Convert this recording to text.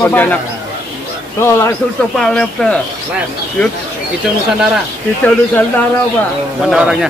Pontianak. Tuh langsung tuh Pak left tuh. Left. Yuk. Kicau Nusantara. Kicau Nusantara, Pak. Mana orangnya?